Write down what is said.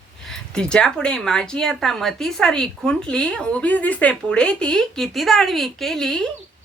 तिच्यापुढे माझी आता मती सारी खुंटली, उभीच दिसते पुढे ती किती दाडवी केली.